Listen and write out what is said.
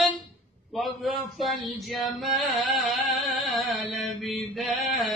وغفى الجمال بذات.